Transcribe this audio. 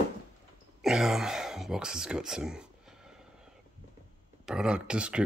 Box has got some product description.